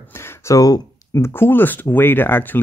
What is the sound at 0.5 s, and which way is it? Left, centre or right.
Speech, left.